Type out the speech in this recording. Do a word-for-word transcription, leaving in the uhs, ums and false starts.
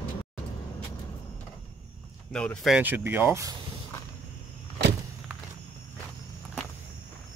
Now the fan should be off.